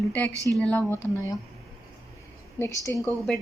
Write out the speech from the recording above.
ట్యాక్సీలు ఎలా పోతున్నాయో. నెక్స్ట్ ఇంకొక బెడ్.